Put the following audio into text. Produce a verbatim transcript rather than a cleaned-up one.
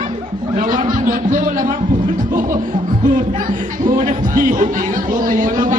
ระวังถนนคู่ระวังปูนคู่คู่คู่นาที สูสีครับสูสี โอ้ระวัง